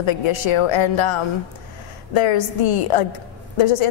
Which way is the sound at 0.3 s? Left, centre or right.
Left.